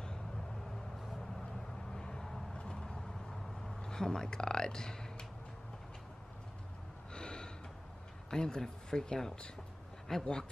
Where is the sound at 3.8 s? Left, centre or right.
Centre.